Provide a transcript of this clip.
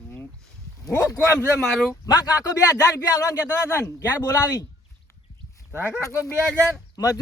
હું કોમ છે મારું? માં કાકો 2000 રૂપિયા આલવાનું કહેતા હતા તને ઘેર બોલાવી. તારા કાકો 2000? મજૂર.